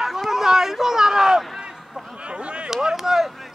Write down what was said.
Run him now, run at him! Go at him now!